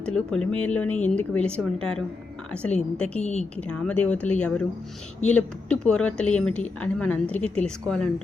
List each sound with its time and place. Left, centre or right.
0.0 s a woman's voice: centre